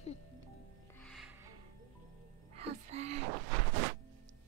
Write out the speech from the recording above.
How's that?